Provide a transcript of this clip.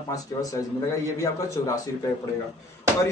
5 केवल साइज मिलेगा। ये भी आपका 84 रुपये पड़ेगा। और।